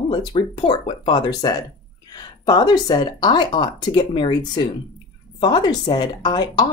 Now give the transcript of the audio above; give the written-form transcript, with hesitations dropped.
Let's report what Father said. Father said I ought to get married soon. Father said I ought